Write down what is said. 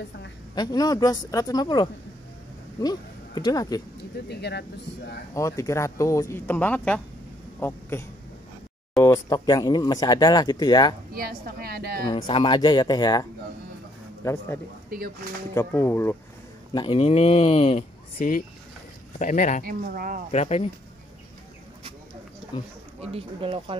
Setengah. Ini 250. Ini gede lagi. Itu 300. Oh, 300. Hitam banget ya. Oke. Oh, stok yang ini masih ada lah gitu ya. Iya, stoknya ada. Sama aja ya Teh ya. Berapa sih tadi? 30. 30. Nah, ini nih si apa, emerald. Emerald. Berapa ini? Ini udah lokal.